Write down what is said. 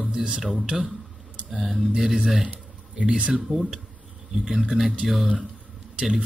Of this router, and there is a ADSL port. You can connect your telephone.